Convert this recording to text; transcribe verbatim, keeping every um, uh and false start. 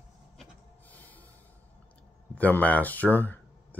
The master.